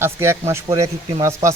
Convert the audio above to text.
আজকে এক মাস পরে এক একটি মাছ 5।